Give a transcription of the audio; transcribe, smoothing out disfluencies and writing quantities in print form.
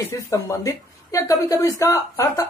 से संबंधित, या कभी कभी इसका अर्थ।